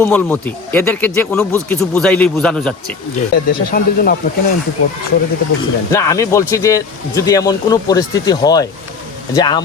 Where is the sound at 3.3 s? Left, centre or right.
Left.